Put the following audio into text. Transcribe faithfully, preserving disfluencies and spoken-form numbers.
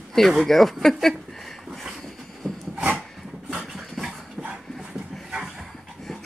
Here we go.